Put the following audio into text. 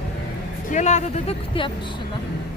Keladi dedi, kutyapmiz shuni.